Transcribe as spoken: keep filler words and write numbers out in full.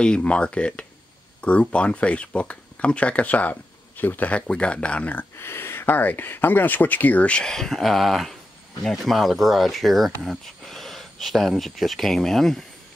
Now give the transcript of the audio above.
Market group on Facebook. Come check us out. See what the heck we got down there. All right, I'm gonna switch gears. Uh, I'm gonna come out of the garage here. That's Stens that just came in.